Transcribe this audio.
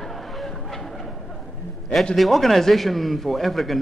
At the Organization for African